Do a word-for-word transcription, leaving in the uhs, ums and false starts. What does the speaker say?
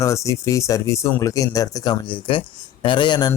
வசதி, ஃப்ரீ சர்வீஸும் உங்களுக்கு இந்த இடத்துக்கு அமைஞ்சிருக்கு. நிறைய நண்பர்கள்.